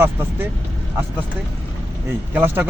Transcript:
আস্তে আস্তে আস্তে আস্তে এই ক্লাসটা।